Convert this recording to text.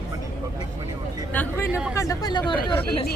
ഞങ്ങൾക്ക് പിന്നെ കണ്ടപ്പോ എല്ലാം മാറി.